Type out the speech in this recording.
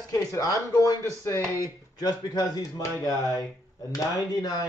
Case it. I'm going to say, just because he's my guy, a 99.